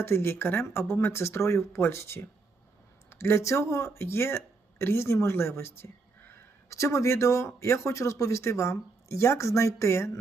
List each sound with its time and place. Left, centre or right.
0.0 s speech: left